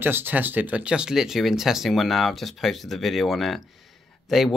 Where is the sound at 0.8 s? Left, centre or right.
Right.